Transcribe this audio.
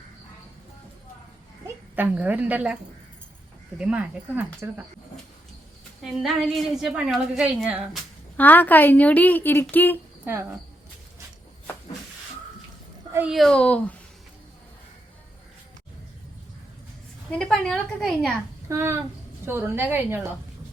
തങ്ക വരണ്ടല്ല, പുതിയ മാലയൊക്കെ കാണിച്ചെടുക്കാം. എന്താണ് ലീലേച്ചി, പണികളൊക്കെ കഴിഞ്ഞാ? ആ, കഴിഞ്ഞോടി, ഇരിക്കി. ആ, അയ്യോ. നിന്റെ പണികളൊക്കെ കഴിഞ്ഞാ? ആ, ചോറുണ്ടേ കഴിഞ്ഞുള്ളോ.